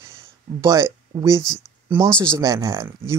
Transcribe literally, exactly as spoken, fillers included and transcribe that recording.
But with Monsters of Manhattan, you